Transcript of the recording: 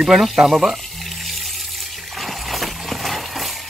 Ba no? Tama ba?